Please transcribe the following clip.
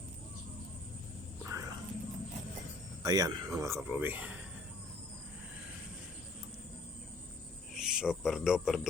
Ayan mga kaprobi. Super duper.